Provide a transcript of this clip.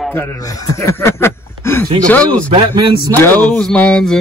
Got it right there. Jingle Bells, Batman Snails. Joe's mine's in.